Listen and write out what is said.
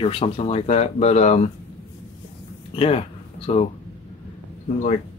Or something like that. But yeah, so seems like